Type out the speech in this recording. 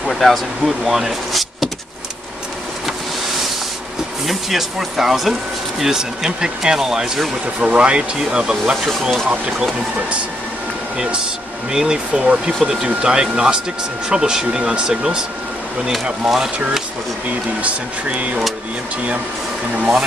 4000, who would want it? The MTS 4000 is an MPEG analyzer with a variety of electrical and optical inputs. It's mainly for people that do diagnostics and troubleshooting on signals when they have monitors, whether it be the Sentry or the MTM, and they're monitoring.